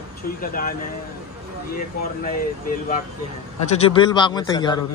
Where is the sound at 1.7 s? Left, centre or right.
Left.